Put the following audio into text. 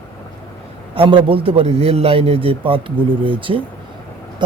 আমরা বলতে পারি রেল লাইনের যে পাতগুলো রয়েছে।